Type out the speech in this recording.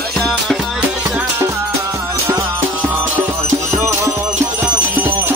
(no speech)